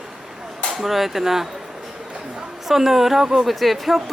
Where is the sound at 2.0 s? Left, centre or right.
Right.